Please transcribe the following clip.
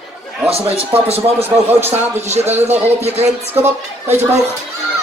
Was een beetje papa's en mama's mogen ook staan, want je zit er nogal op je krent. Kom op, beetje omhoog.